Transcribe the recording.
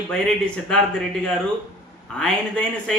బైరెడ్డి సిద్ధార్థ రెడ్డి గారు ఆయనదైన శైలి.